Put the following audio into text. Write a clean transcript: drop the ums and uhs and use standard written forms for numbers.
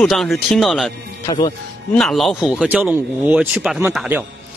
当时听到了，他说：“那老虎和蛟龙，我去把他们打掉。”